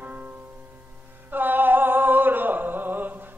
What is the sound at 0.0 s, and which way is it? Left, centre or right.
Music, right.